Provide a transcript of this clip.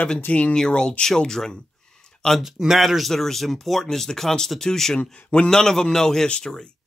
17-year-old children on matters that are as important as the Constitution when none of them know history.